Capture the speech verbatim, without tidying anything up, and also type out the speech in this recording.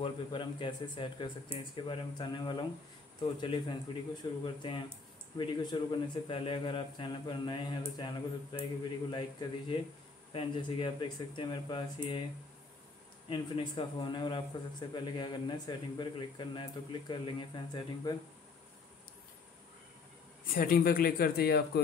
Wallpaper हम कैसे set कर सकते हैं इसके बारे में बताने वाला हूँ। तो चलिए फ्रेंड्स, वीडियो को शुरू करते हैं। वीडियो को शुरू करने से पहले अगर आप चैनल पर नए हैं तो चैनल को सब्सक्राइब करके वीडियो को लाइक कर दीजिए। फ्रेंड्स, जैसे कि आप देख सकते हैं मेरे पास ये इन्फिनिक्स का फ़ोन है और आपको सबसे पहले क्या करना है, सेटिंग पर क्लिक करना है। तो क्लिक कर लेंगे फ्रेंड्स सेटिंग पर। सेटिंग पर क्लिक करते ही आपको।